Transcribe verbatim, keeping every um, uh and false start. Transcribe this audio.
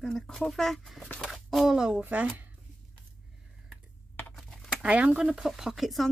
I'm going to cover all over. I am going to put pockets on.